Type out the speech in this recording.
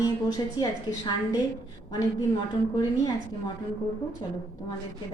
নিয়ে বসেছি। আজকে সানডে, অনেকদিন মটন করে নিয়ে আজকে মটন করব। চলো তোমাদেরকে।